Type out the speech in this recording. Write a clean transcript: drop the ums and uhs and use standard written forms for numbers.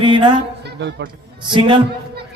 Single.